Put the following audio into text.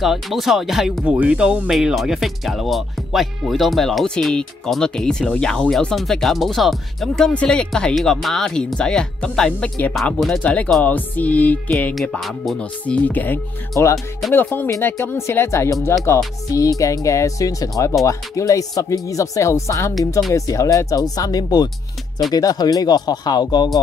個冇錯，又係回到未來嘅 figure 咯。喂，回到未來好似講咗幾次咯，又有新 figure，冇錯。咁今次咧亦都係呢個馬田仔啊。咁但係乜嘢版本咧？就係呢個試鏡嘅版本喎，試鏡。好啦，咁呢個方面咧，今次咧就係用咗一個試鏡嘅宣傳海報啊，叫你10月24號3點鐘嘅時候咧，就3點半就記得去呢個學校嗰個。